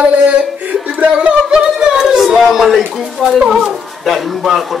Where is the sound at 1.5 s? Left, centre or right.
Centre.